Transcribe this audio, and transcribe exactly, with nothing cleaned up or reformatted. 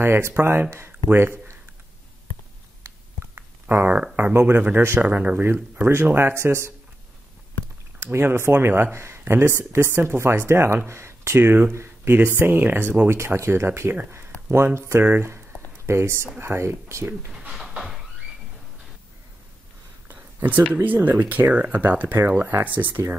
I X prime with our, our moment of inertia around our original axis, we have a formula, and this, this simplifies down to be the same as what we calculated up here, one third base height cubed. And so the reason that we care about the parallel axis theorem